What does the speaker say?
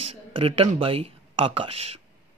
Written by Akash.